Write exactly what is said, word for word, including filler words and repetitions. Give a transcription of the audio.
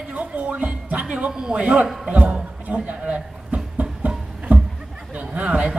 อยู่กับกูเรียนชั้นเดียวกับกูเอง โทษ โอ้อะไร หนึ่งห้าอะไร